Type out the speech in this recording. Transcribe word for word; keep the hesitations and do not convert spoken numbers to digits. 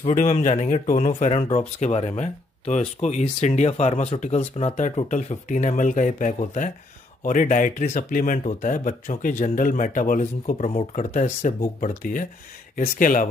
इस वीडियो में हम जानेंगे टोनोफेरॉन ड्रॉप्स के बारे में। तो इसको east India pharmaceuticals बनाता है। Total fifteen M L का ये पैक होता है और ये डाइटरी सप्लीमेंट होता है, बच्चों के जनरल मेटाबॉलिज्म को प्रमोट करता है, इससे भूख बढ़ती है। इसके अलावा।